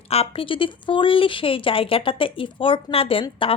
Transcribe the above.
আপনি যদি ফুললি সেই জায়গাটাতে ইফোর্ট না দেন,